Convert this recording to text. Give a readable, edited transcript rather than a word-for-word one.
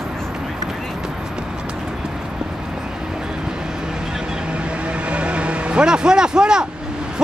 ¡Fuera, fuera, fuera!